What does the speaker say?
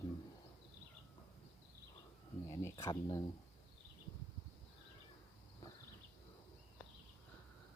นี่อันนี้คันหนึ่ง